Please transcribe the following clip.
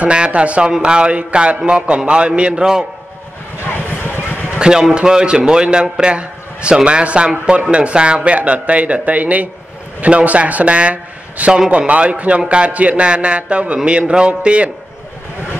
ថ្នាថា សូមឲ្យកើតមកកុំឲ្យមានរោគ ខ្ញុំធ្វើជាមួយនឹងព្រះសម្មាសម្ពុទ្ធនិងសាវកដតីដតីនេះក្នុងសាសនា សូមកុំឲ្យខ្ញុំកើតជាតិណាណាទៅវាមានរោគទៀត។